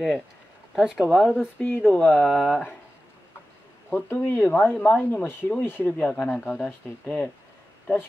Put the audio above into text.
で、確かワールドスピードは、ホットウィール前にも白いシルビアかなんかを出していて、確